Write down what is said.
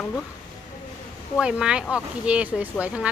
ดู กล้วยไม้ออคิเดสวยๆทั้งนั้น